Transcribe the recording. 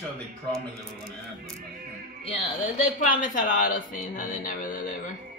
They promised they were going to add, but like, Yeah, they promise a lot of things that they never deliver.